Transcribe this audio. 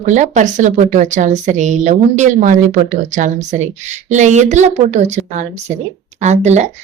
பர்ஸில் போட்டு வச்சாலும் சரி, இல்லை உண்டியல் மாதிரி போட்டு வச்சாலும் சரி, இல்லை எதில் போட்டு வச்சிருந்தாலும் சரி, அதில்.